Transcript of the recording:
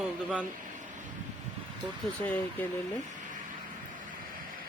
Oldu ben Ortaca'ya geleli.